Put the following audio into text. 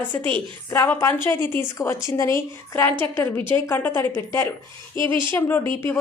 పరిస్థితి గ్రామ పంచాయతీ తీసుకువచ్చిందని కాంట్రాక్టర్ విజయ్ కంటతడి పెట్టారు. ఈ విషయంలో డిపిఓ.